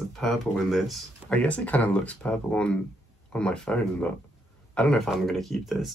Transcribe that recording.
The purple in this. I guess it kind of looks purple on my phone, but I don't know if I'm going to keep this.